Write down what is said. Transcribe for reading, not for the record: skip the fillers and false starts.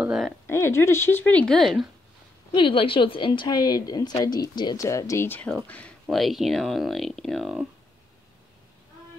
That. Hey, I drew the shoes pretty good. Look, it like shows inside detail, like, you know.